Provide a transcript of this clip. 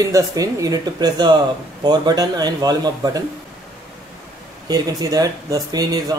In the screen, you need to press the power button and volume up button. Here you can see that the screen is